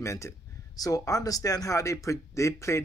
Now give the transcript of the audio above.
it. So understand how they play.